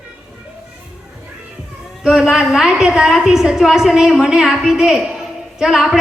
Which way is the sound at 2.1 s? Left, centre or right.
Centre.